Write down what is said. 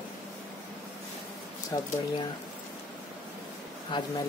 सब बढ़िया। आज मैं।